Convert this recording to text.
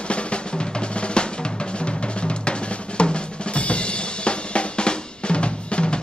(no speech)